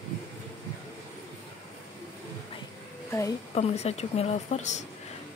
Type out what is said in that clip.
Baik, pemirsa Cumi Lovers.